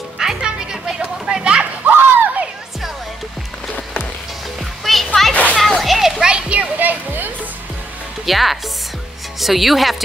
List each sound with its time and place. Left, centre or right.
0.4 s music: centre
1.9 s a sound: right
4.6 s music: centre
5.3 s children playing: left
5.8 s children playing: centre
6.2 s music: right
6.8 s music: right
8.3 s speech: centre